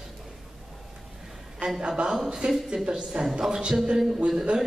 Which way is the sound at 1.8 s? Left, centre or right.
Right.